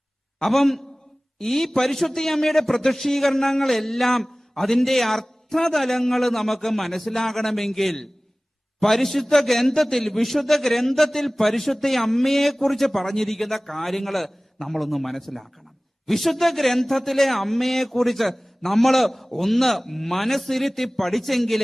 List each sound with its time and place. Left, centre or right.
0.4 s a man's voice: centre